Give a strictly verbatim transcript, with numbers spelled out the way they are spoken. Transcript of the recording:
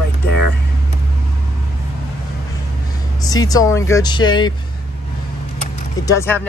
Right there. Seats all in good shape. It does have